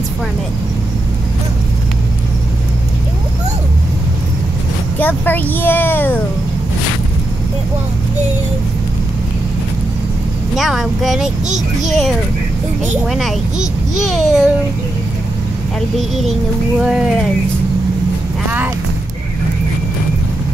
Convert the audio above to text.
From it. It will move. Good for you. It won't move. Now I'm gonna eat you. And when I eat you, I'll be eating the world. Ah.